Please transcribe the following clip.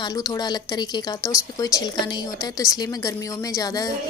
आलू थोड़ा अलग तरीके का आता है, उस पर कोई छिलका नहीं होता है, तो इसलिए मैं गर्मियों में ज़्यादा।